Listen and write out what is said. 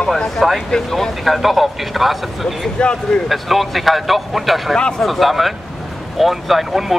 Aber es zeigt, es lohnt sich halt doch, auf die Straße zu gehen. Es lohnt sich halt doch, Unterschriften zu sammeln und seinen Unmut.